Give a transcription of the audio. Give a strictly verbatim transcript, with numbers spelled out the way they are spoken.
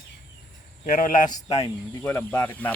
Pero last time, hindi ko alam bakit na.